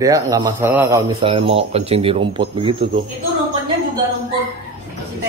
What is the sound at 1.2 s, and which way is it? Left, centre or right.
Speech, right.